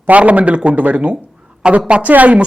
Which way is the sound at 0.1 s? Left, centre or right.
Right.